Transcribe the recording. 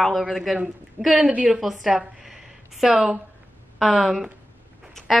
All over the good and the beautiful stuff. So,